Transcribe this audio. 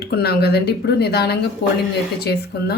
పెట్టుకున్నాం కదండి. ఇప్పుడు నిదానంగా పోలింగ్ అయితే చేసుకుందాం.